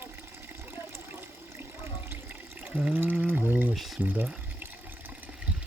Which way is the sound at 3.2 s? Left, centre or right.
Right.